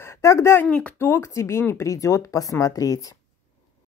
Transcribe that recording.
Тогда никто к тебе не придет посмотреть.